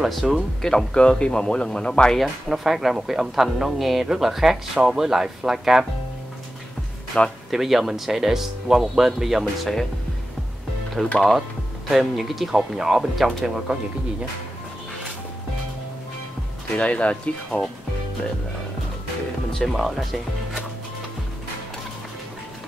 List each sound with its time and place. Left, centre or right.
0.0 s speech: centre
0.6 s speech: centre
2.1 s speech: centre
7.2 s speech: left
7.5 s speech: centre
11.0 s speech: centre
11.9 s speech: centre
16.7 s speech: left
19.5 s speech: centre